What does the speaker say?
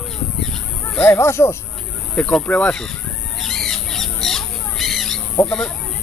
¿Traes vasos? Que compré vasos. Póngame.